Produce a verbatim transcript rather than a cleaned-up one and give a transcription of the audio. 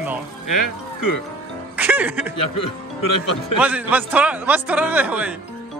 の？え、食う。食う。焼く。フライパンで。マジマジ取らマジ取られない方がいい。